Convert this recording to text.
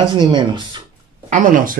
Más ni menos. Vámonos.